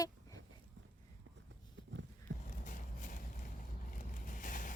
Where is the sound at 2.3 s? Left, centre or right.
Right.